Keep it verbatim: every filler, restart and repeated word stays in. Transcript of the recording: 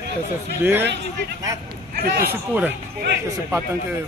S S B ke Persipura. Kesempatan ke.